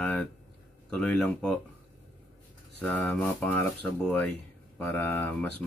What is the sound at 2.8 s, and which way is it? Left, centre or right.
Speech, centre.